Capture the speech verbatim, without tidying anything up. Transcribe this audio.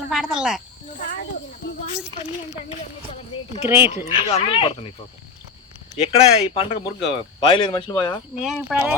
పడతల్లా. Great. ఎందుకు అందరూ పడుతున్నాయి పాపం. ఎక్కడ ఈ పంటకు మురుగు బాయలేదు మనుషులు బాయా? నేను ఇప్పుడు.